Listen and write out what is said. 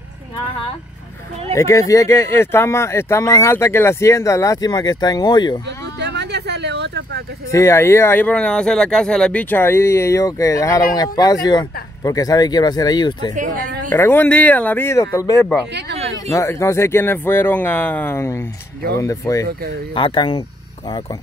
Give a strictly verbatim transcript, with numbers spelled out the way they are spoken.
Ajá. Es que fíjate que está más, está más alta que la hacienda, lástima que está en hoyo. Yo que usted mande a hacerle otra para que se vea. Sí, ahí, ahí por donde va a hacer la casa de las bichas, ahí dije yo que dejara un espacio, porque sabe que quiero hacer ahí usted. Pero algún día en la vida, tal vez va. No, no sé quiénes fueron a... ¿A dónde fue? A Can... A Can